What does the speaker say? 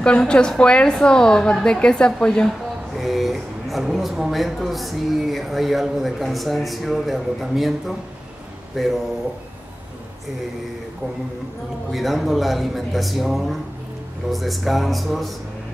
¿Con mucho esfuerzo? ¿De qué se apoyó? Algunos momentos sí hay algo de cansancio, de agotamiento, pero cuidando la alimentación, los descansos.